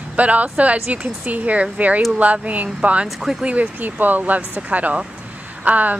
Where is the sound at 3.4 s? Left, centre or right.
Right.